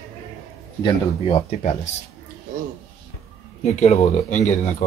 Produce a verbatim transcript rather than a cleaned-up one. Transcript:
General view of the palace. ನೀವು ಕೇಳ್ಬೋದು, ಹೆಂಗೆ ಇದನ್ನ.